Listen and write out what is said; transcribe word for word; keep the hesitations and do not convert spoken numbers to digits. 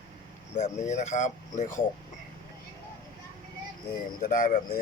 แบบนี้นะครับเลขหก นี่มันจะได้แบบนี้